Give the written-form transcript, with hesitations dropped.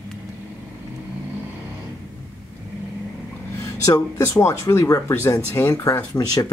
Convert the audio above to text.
So this watch really represents hand craftsmanship.